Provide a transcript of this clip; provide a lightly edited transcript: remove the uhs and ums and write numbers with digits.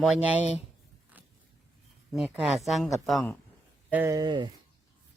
บ่ใหญ่ แม่ค้าสั่งก็ต้อง เออ